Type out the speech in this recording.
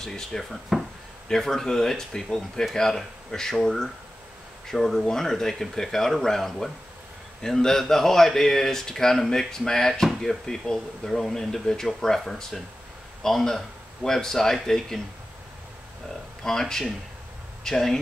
These different hoods. People can pick out a shorter one, or they can pick out a round one. And the whole idea is to kind of mix match and give people their own individual preference. And on the website they can punch and change.